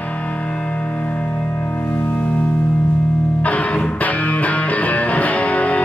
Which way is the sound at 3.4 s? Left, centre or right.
Left.